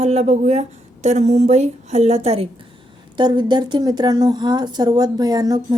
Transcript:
हल्ला बघूया. तर मुंबई हल्ला तारीख. तर विद्यार्थी मित्रांनो, हा सर्वात भयानक.